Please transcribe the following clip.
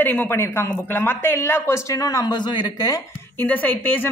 Remove பண்ணியிருக்காங்க புக்கில். மற்ற எல்லா கொஸ்டினும் நம்பர்ஸும் இருக்குது. இந்த சைட் பேஜ்.